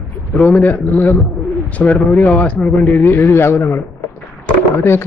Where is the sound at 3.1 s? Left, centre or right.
Left.